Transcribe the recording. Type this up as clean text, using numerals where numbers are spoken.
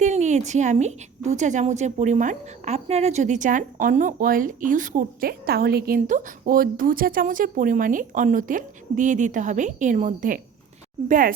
তেল নিয়েছি আমি 2 চা চামচের পরিমাণ। আপনারা যদি চান অন্য অয়েল ইউজ করতে, তাহলে কিন্তু ও 2 চা চামচের পরিমাণে অন্য তেল দিয়ে দিতে হবে এর মধ্যে। ব্যাস।